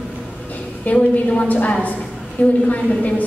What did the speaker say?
They would be the one to ask. He would climb, but they would.